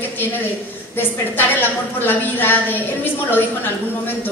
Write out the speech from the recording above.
Que tiene de despertar el amor por la vida, él mismo lo dijo en algún momento.